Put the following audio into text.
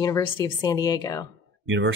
University of San Diego. University.